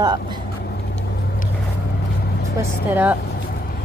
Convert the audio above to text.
Up. Twist it up.